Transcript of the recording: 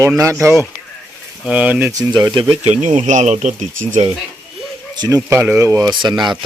Nab dhau, niag txiv ntxawm tias peb cov nyuj hla los rau tim txiv ntxawm, txiv Nuj Pag lawv uas xa nas.